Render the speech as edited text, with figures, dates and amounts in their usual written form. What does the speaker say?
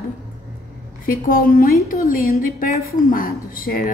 Ficou muito lindo e perfumado, cheirando.